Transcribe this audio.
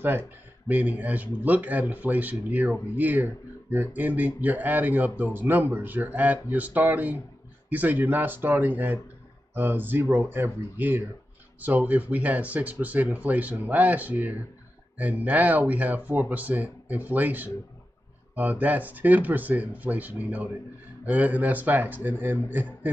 Effect, meaning as you look at inflation year over year, you're adding up those numbers. You're starting. He said you're not starting at zero every year. So if we had 6% inflation last year, and now we have 4% inflation, that's 10% inflation, he noted. And that's facts. And